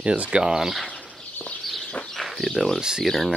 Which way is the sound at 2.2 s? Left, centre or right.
Centre.